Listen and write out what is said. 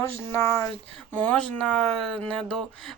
Можна не до.